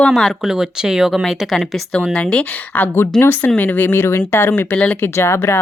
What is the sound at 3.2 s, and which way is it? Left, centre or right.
Speech, left.